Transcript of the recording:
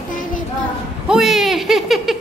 ओए।